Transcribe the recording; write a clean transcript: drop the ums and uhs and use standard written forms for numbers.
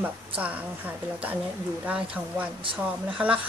แบบจางหายไปแล้วแต่อันนี้อยู่ได้ทั้งวันชอบนะคะราคา